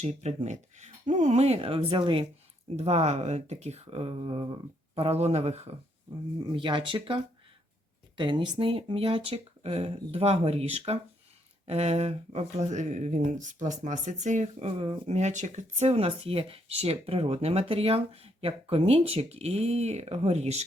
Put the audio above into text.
Предмет. Ну, ми взяли два таких поролонових м'ячика, тенісний м'ячик, два горішка. Він з пластмаси цей м'ячик. Це у нас є ще природний матеріал, як комінчик і горішки.